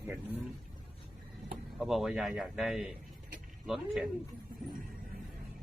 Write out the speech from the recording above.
เห็น เขาบอกว่ายายอยากได้ รถเข็น